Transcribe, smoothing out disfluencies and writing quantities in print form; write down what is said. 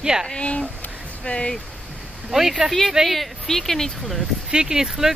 Ja. 1, 2, 3, Oh, je krijgt 4 keer niet gelukt. 4 keer niet gelukt.